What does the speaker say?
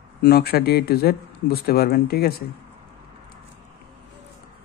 নকশাটি A to Z বুঝতে পারবেন, ঠিক আছে।